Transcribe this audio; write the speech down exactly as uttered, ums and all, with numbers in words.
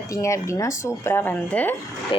பார்த்தீங்க அப்படின்னா சூப்பராக வந்து.